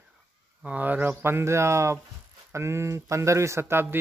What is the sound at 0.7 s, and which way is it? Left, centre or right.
A man's voice, right.